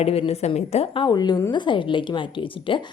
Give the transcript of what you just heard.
വരുന്ന സമയത്ത് ആ ഉള്ളി ഒന്ന് സൈഡിലേക്ക് മാറ്റി വെച്ചിട്ട്